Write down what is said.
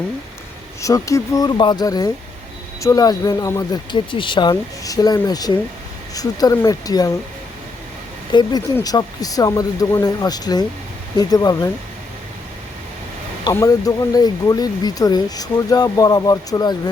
সখীপুর বাজারে চলে আসবেন। আমাদের কেচি শান, সেলাই মেশিন, সুতার মেটেরিয়াল, এভরিথিং সব কিছু আমাদের দোকানে আসলে নিতে পারবেন। আমাদের দোকানটা এই গলির ভিতরে সোজা বরাবর চলে আসবেন।